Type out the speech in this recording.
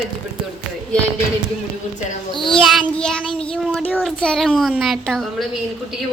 പരിചയപ്പെടുത്തി കൊടുക്കുക. ഈ ആന്റിയാണ് എനിക്ക് മുടി മുറിച്ച് തരാൻ പോകുന്നത്. ഈ ആന്റിയാണ് എനിക്ക് മുടി മുറിച്ച് തരാൻ പോകുന്നത് കേട്ടോ. നമ്മള് മീൻകുട്ടിക്ക്.